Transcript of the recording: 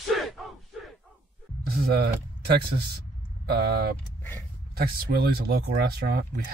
This is a Texas Willie's, a local restaurant. We